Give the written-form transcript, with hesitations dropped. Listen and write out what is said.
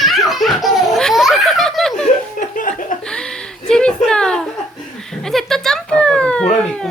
재밌어. 이제 또 점프. 아빠도 보람이 있고.